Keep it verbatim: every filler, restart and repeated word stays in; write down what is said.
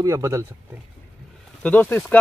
भी आप बदल सकते हैं। तो दोस्तों इसका।